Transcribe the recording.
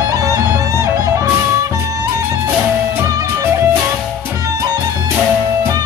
(no speech)